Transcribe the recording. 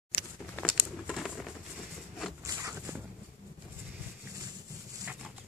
(no speech)